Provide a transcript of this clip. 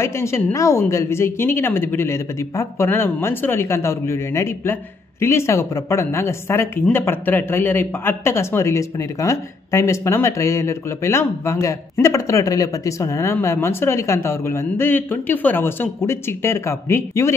Tension. நான் உங்கள் விஜய். இன்னைக்கு நம்ம இந்த வீடியோவில் எதை பற்றி பார்க்க போறோம்னா, நம்ம மன்சூர் அலிகான் அவர்களுடைய நடிப்பில் ரிலீஸ் ஆக போகிற படம் தாங்க சரக்கு. இந்த படத்தோட ட்ரைலரை இப்போ அட்டகாசமாக ரிலீஸ் பண்ணியிருக்காங்க. டைம் வேஸ்ட் பண்ணாமல் ட்ரைலருக்குள்ளே போயிடலாம் வாங்க. இந்த படத்தோட ட்ரைலர் பற்றி சொன்னா, நம்ம மன்சூர் அலிகான் அவர்கள் வந்து 24 ஹவர்ஸும் குடிச்சிக்கிட்டே இருக்கா. அப்படி இவர்.